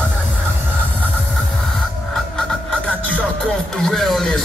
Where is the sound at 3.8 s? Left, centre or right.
Centre.